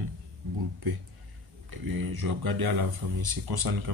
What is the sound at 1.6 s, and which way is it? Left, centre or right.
Speech, right.